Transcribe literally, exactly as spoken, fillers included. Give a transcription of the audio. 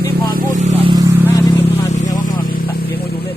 นี่พรพูดก่อนหน้าที่จะมาถึงเนี่ยว่าพรมีสัตว์เลี้ยงไว้ดูเล่น